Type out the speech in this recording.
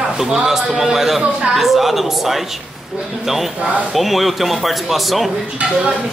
O Toguro gastou uma moeda pesada no site. Então, como eu tenho uma participação,